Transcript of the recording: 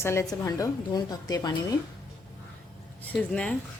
मसाल्याचं भांडं धुवून टाकते पाणी मी. शिजण्या.